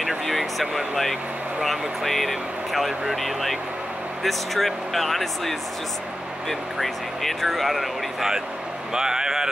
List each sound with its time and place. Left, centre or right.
0.3 s speech: centre
6.8 s speech: centre
8.9 s speech: centre